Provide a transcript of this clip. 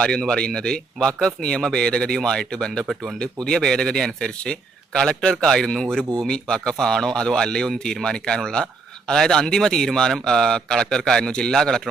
കാര്യം എന്ന് പറയുന്നത് വഖഫ് നിയമ ഭേദഗതിയുമായിട്ട് ബന്ധപ്പെട്ടുകൊണ്ട് പുതിയ ഭേദഗതി അനുസരിച്ച് കളക്ടർക്കായിരുന്നു ഒരു ഭൂമി വഖഫാണോ അതോ അല്ലയോ എന്ന് തീരുമാനിക്കാനുള്ള, അതായത് അന്തിമ തീരുമാനം കളക്ടർക്കായിരുന്നു, ജില്ലാ കളക്ടർ.